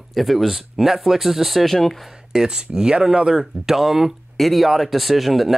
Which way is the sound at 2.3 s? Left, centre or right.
Centre.